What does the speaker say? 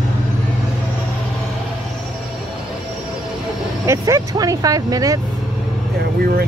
It said 25 minutes. Yeah, we were in.